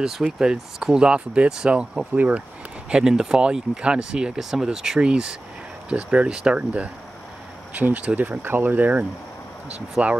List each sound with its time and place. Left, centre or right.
0.0 s speech: centre
8.4 s speech: right